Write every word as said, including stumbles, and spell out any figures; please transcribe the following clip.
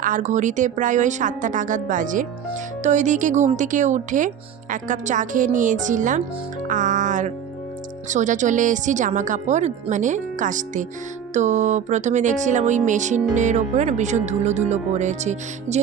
আর ঘড়িতে প্রায় ওই সাতটা নাগাদ বাজে। তো এদিকে ঘুম থেকে উঠে এক কাপ চা খেয়ে নিয়েছিলাম, আর সোজা চলে এসেছি জামা কাপড় মানে কাচতে। তো প্রথমে দেখছিলাম ওই মেশিনের ওপরে না ভীষণ ধুলো ধুলো পড়েছে। যে।